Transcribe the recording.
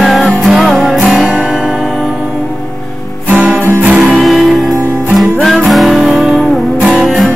Love for you. From here to the moon.